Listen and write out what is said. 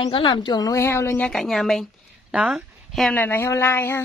Anh có làm chuồng nuôi heo luôn nha cả nhà mình. Đó, heo này là heo lai ha.